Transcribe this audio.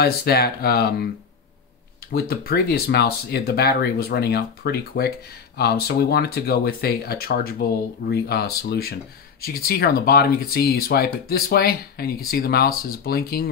Was that with the previous mouse, the battery was running out pretty quick. So we wanted to go with a chargeable solution. So you can see here on the bottom, you can see you swipe it this way, and you can see the mouse is blinking.